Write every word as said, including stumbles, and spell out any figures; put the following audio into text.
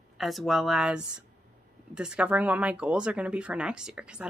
as well as discovering what my goals are gonna be for next year, 'cause I